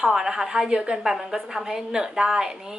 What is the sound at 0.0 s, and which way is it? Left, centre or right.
A woman's voice, centre.